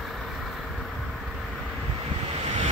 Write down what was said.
(no speech)